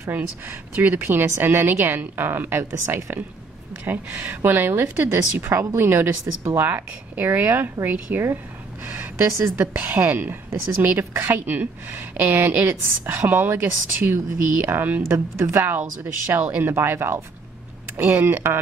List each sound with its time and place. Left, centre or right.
0.0 s a woman's voice: right
3.8 s a woman's voice: right